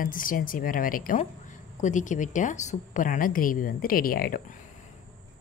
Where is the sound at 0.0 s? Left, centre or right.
Left.